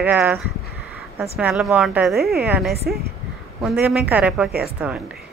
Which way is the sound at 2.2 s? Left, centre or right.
Right.